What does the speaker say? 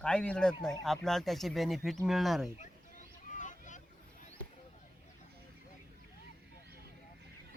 काय बिघडत नाही, आपल्याला त्याचे बेनिफिट मिळणार आहे.